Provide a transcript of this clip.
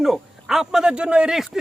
আপনাদের জন্য এই রিস্ক।